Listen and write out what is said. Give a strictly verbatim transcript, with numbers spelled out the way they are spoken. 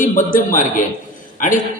मध्यम मार्गी आहे आणि.